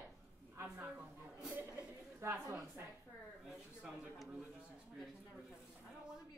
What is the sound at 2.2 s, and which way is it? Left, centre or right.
Speech, right.